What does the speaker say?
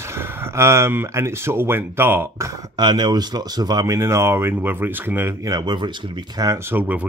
And it sort of went dark, and there was lots of umming and ahhing whether it's going to, you know, whether it's going to be cancelled, whether we're